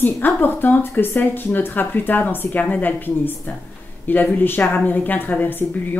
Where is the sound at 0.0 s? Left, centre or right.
Left.